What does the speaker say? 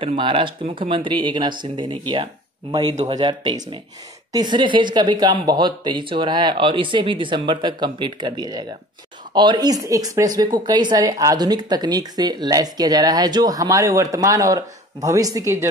महाराष्ट्र के मुख्यमंत्री एकनाथ शिंदे ने किया मई 2023 में। तीसरे फेज का भी काम बहुत तेजी से हो रहा है और इसे भी दिसंबर तक कंप्लीट कर दिया जाएगा। और इस एक्सप्रेसवे को कई सारे आधुनिक तकनीक से लैस किया जा रहा है जो हमारे वर्तमान और भविष्य के।